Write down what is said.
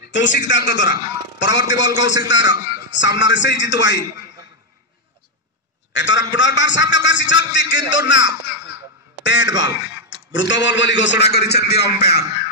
କୌଶିକ ଦାଙ୍କ ଦ୍ୱାରା। ପରବର୍ତ୍ତୀ ବଲ୍ କୌଶିକ ଦାର, ସାମ୍ନାରେ ସେଇ ଜିତୁ ଭାଇ। ଏଥର ପୁନର୍ବାର ସାମ୍ନାକୁ ଆସିଛନ୍ତି, କିନ୍ତୁ ନା, ଡେଡ୍ ବଲ୍, ମୃତ ବଲ୍ ବୋଲି ଘୋଷଣା କରିଛନ୍ତି ଅମ୍ପାୟାର।